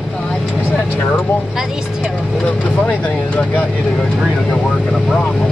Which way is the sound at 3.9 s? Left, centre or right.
Centre.